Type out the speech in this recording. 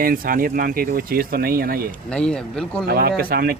इंसानियत नाम की तो कोई चीज़ तो नहीं है ना ये? नहीं है, बिल्कुल नहीं अब आपके है। सामने।